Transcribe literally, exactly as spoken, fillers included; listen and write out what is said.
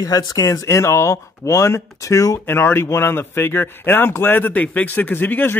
Head scans in all. One, two, and already one on the figure. And I'm glad that they fixed it, because if you guys